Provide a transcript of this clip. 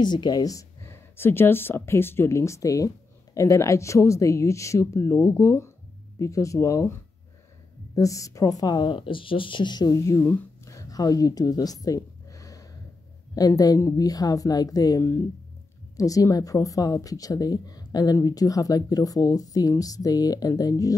Easy, guys. So just paste your links there. And then I chose the YouTube logo because, well, this profile is just to show you how you do this thing. And then we have like the, you see my profile picture there, and then we do have like beautiful themes there, and then you